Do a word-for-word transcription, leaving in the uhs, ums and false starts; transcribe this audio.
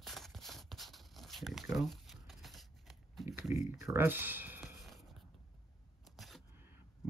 There you go. You could be Caress.